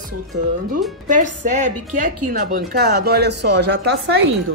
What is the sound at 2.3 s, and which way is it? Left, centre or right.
Speech, right.